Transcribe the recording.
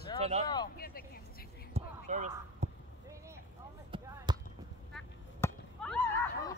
10 up. Service.